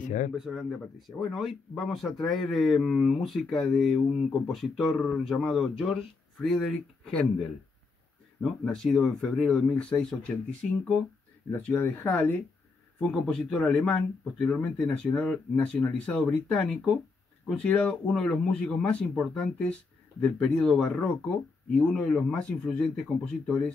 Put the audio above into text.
Un beso grande a Patricia. Bueno, hoy vamos a traer música de un compositor llamado George Friedrich Händel, ¿no? Nacido en febrero de 1685 en la ciudad de Halle. Fue un compositor alemán, posteriormente nacionalizado británico, considerado uno de los músicos más importantes del periodo barroco y uno de los más influyentes compositores.